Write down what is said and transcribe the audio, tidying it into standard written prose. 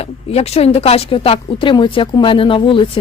Якщо індикачки отак утримуються, як у мене на вулиці.